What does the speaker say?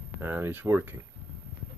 And it's working.